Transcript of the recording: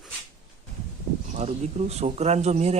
મારું દીકરું છોકરાને જો મેરે.